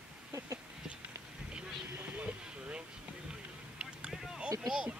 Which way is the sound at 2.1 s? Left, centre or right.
Right.